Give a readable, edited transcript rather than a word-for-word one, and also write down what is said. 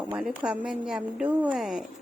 อกมาด้วยความแม่นยำด้วย